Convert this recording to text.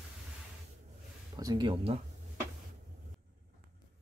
빠진 게 없나?